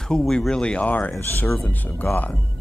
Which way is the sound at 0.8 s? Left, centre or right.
Left.